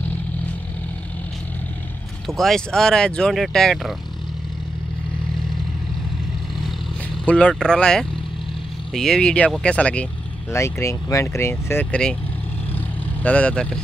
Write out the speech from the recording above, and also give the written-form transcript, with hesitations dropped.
तो गाइस आ रहा है John Deere tractor, full load ट्रॉला है। तो ये वीडियो आपको कैसा लगे, लाइक करें, कमेंट करें, शेयर करें, ज़्यादा से ज़्यादा।